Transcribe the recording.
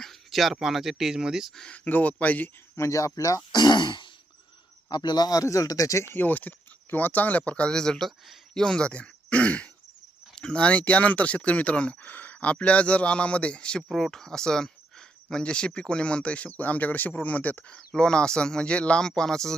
चार पानाच्या टेजमध्येच गवत पाहिजे, म्हणजे आपल्याला रिझल्ट त्याचे व्यवस्थित किंवा चांगल्या प्रकारे रिझल्ट येऊन जाते. आणि त्यानंतर शेतकरी मित्रांनो, आपल्या जर रानामध्ये शिपरूट असन, म्हणजे शिपी कोणी म्हणतं, आमच्याकडे शिपरूट म्हणतात, लोणा असन, म्हणजे लांब पानाचं.